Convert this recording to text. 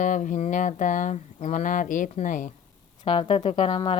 भिन्नता मनात येत नाही. सार्थ तुकाराम.